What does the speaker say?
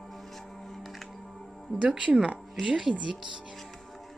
Documents juridiques.